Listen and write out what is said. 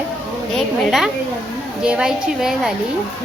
एक मिनिट हा. जेवायची वेळ झाली.